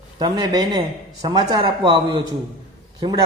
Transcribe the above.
તમને બેને સમાચાર આપવા આવ્યો છું. ખીમડા.